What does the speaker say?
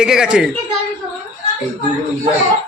লেগে গেছে।